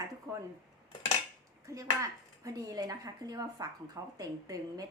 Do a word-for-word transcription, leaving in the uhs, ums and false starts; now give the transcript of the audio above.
ทุกคน เขาเรียกว่าพอดีเลยนะคะเขาเรียกว่าฝักของเขาเต่งตึงเม็ด